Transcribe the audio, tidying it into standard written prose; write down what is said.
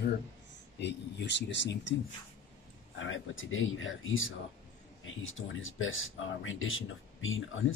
You see the same thing. All right, but today you have Esau, and he's doing his best rendition of being an